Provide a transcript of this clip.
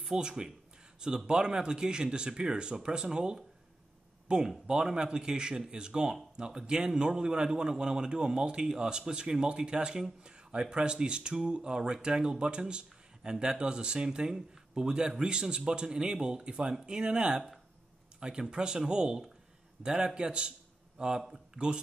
Full screen. So the bottom application disappears. So press and hold, boom, bottom application is gone. Now again, normally when I want to do a split screen multitasking, I press these two rectangle buttons and that does the same thing. But with that Recents button enabled, if I'm in an app, I can press and hold. That app goes